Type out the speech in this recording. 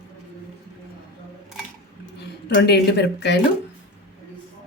2 ఎండుమిరపకాయలు.